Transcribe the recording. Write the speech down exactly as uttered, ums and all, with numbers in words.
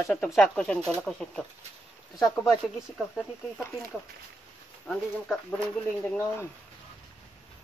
Sa tugsako sen ko lako sen ko. Tugsako ba sige ko dali kay sapin ko. Andi jam ka buling-buling deng naon.